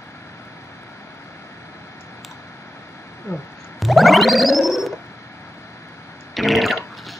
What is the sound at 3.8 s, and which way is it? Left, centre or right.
Music, centre.